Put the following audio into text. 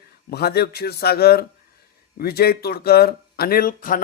Mahadev Kshirsagar, Vijay Todkar, Anil Khana.